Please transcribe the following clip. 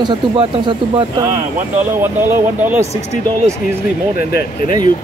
Satu batang, satu batang. Ah, $1, $1, $1, $60 easily, more than that. And then you